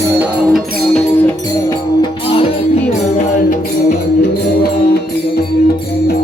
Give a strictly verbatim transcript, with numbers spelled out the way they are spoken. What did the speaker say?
आरती ओवाळू.